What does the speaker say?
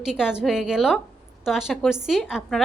কাজ হয়ে গেল। তো আশা করছি আপনারা।